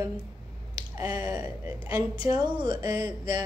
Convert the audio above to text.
Until the